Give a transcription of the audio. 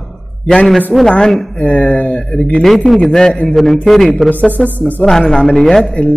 يعني مسؤول عن regulating the involuntary processes، مسؤول عن العمليات.